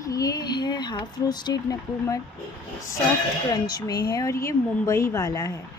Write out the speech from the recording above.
ये है half roasted नकुमत, soft crunch में है और ये मुंबई वाला है।